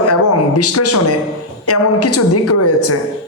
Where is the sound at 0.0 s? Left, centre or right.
Left.